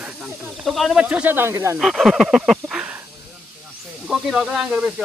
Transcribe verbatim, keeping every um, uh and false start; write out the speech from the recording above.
Tukane wedhus ya ta anggerane. Engko kira-kira anggere wis.